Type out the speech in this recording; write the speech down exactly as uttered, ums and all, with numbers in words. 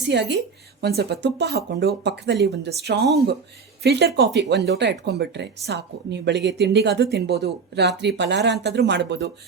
ಬಿಸಿಯಾಗಿ ಒಂದು ಸ್ವಲ್ಪ ತುಪ್ಪ ಹಾಕ್ಕೊಂಡು ಪಕ್ಕದಲ್ಲಿ ಒಂದು strong filter coffee ಒಂದು ಲೋಟ ಇಟ್ಕೊಂಡ್ಬಿಟ್ರೆ ಸಾಕು. ನೀವು ಬೆಳಿಗ್ಗೆ ತಿಂಡಿಗಾದರೂ ತಿನ್ಬೋದು, ರಾತ್ರಿ ಪಲಾರ ಅಂತಾದರೂ ಮಾಡ್ಬೋದು.